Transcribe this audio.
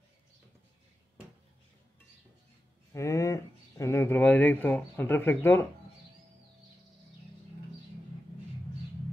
El neutro va directo al reflector.